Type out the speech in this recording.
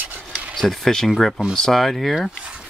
Said fishing grip on the side here.